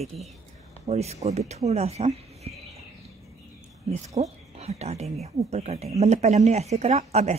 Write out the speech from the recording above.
और इसको भी थोड़ा सा इसको हटा देंगे, ऊपर कर देंगे। मतलब पहले हमने ऐसे करा, अब ऐसे।